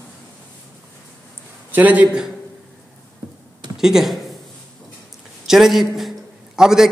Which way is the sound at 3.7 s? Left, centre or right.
Centre.